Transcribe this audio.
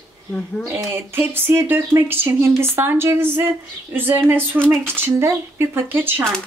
Tepsiye dökmek için Hindistan cevizi, üzerine sürmek için de bir paket şanti.